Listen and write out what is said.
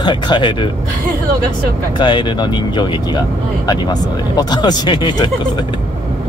カエル。カエルの合唱会。カエルの人形劇がありますので、お楽しみにということで。